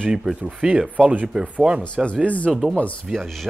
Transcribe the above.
De hipertrofia, falo de performance, às vezes eu dou umas viajadas.